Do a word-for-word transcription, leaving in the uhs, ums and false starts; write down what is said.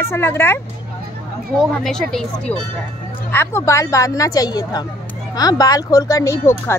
ऐसा लग रहा है? भोग हमेशा टेस्टी होता है। आपको बाल बांधना चाहिए था। हाँ, बाल खोलकर नहीं भोग खा।